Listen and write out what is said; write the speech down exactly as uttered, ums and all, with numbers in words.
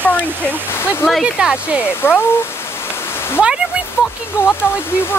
Referring to. Like, look at that shit, bro. Why did we fucking go up that like we were